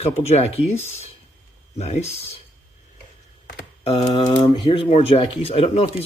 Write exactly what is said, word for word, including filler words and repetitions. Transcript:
Couple Jackies. Nice. Um, here's more Jackies. I don't know if these